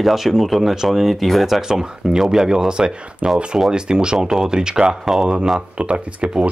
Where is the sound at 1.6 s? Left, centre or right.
Centre.